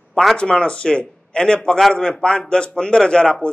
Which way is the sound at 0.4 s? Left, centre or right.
Centre.